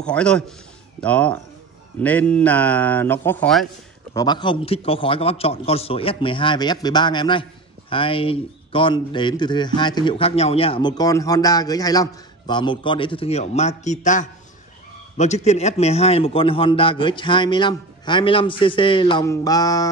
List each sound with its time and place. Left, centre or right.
0.0 s a man's voice: centre
4.1 s a man's voice: centre